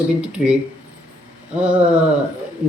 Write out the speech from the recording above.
73,